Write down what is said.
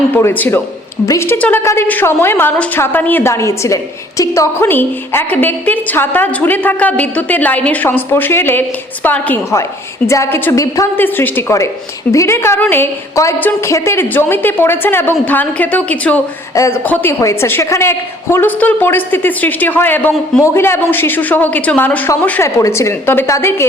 পড়েছিল। বৃষ্টি চলাকালীন সময়ে মানুষ ছাতা নিয়ে দাঁড়িয়েছিলেন। ঠিক তখনই এক ব্যক্তির ছাতা ঝুলে থাকা বিদ্যুতের লাইনের সংস্পর্শে এলে স্পার্কিং হয়, যা কিছু বিভ্রান্তির সৃষ্টি করে। ভিড়ের কারণে কয়েকজন ক্ষেতের জমিতে পড়েছেন এবং ধান খেতেও কিছু ক্ষতি হয়েছে। সেখানে এক হুলস্থুল পরিস্থিতির সৃষ্টি হয় এবং মহিলা এবং শিশুসহ কিছু মানুষ সমস্যায় পড়েছিলেন। তবে তাদেরকে